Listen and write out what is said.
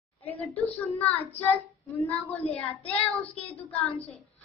अरे गट्टू सुनना, चल मुन्ना को ले आते हैं उसकी दुकान से।